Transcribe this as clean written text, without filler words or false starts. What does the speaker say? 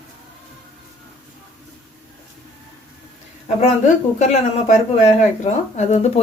அப்புறம் வந்து குக்கரில் நம்ம பருப்பு வேக வைக்கிறோம். அது வந்து